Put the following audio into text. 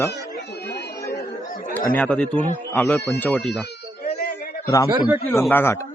आणि आता तिथून आलोय पंचवटीला, रामकुंड, गंगाघाट.